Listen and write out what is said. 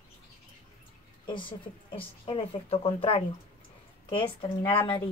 Es el efecto contrario, que es terminar amarillo.